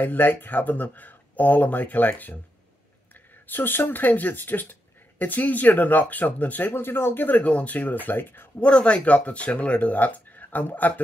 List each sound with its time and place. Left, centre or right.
0.0 s speech: left
3.4 s speech: left
8.5 s speech: centre